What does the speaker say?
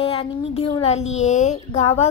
आणि मी घेऊन आली आहे गावा.